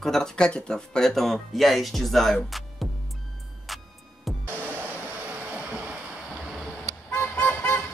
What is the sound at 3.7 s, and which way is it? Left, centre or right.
Music, centre.